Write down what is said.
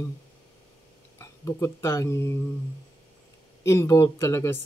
Bukod tanging involved talaga.